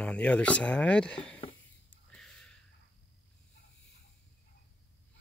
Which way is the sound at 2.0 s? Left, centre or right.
Centre.